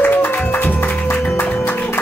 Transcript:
(no speech)